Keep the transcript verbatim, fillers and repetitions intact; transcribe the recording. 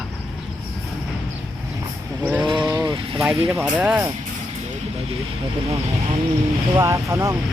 โอ้สบายดีเด้อพ่อเด้อ สบายดี เดี๋ยวเป็นน้องอันคือว่าเขาน้อง.